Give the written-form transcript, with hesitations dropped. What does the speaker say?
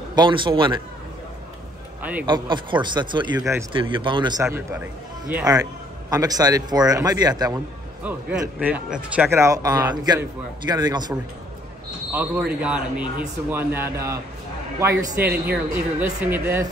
Bonus will win it. I think of course, that's what you guys do. You bonus everybody. Yeah. All right. I'm excited for it. I might be at that one. Oh, good. Maybe I have to check it out. Yeah, I'm excited for it. You got anything else for me? All glory to God. I mean, he's the one that, while you're standing here, either listening to this